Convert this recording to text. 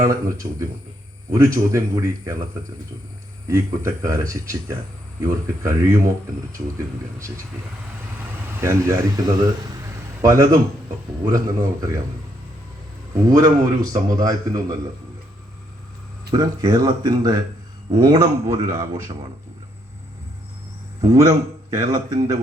എന്നൊരു ചോദ്യമുണ്ട്. ഒരു ചോദ്യം കൂടി കേരളത്തെ ചോദ്യം, ഈ കുറ്റക്കാരെ ശിക്ഷിക്കാൻ ഇവർക്ക് കഴിയുമോ എന്നൊരു ചോദ്യം കൂടി അവശേഷിക്കുകയാണ്. ഞാൻ വിചാരിക്കുന്നത് പലതും ഇപ്പൊ പൂരം തന്നെ നമുക്കറിയാമല്ലോ. പൂരം ഒരു സമുദായത്തിന്റെ ഒന്നല്ല. പൂരം കേരളത്തിന്റെ ഓണം പോലൊരു ആഘോഷമാണ് പൂരം. പൂരം കേരളത്തിന്റെ.